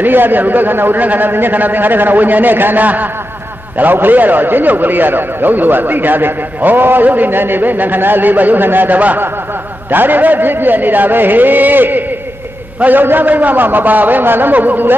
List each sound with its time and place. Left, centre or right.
0.0 s a man's voice: right